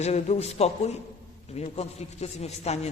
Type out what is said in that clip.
Żeby był spokój, żeby nie było konfliktu, jesteśmy w stanie.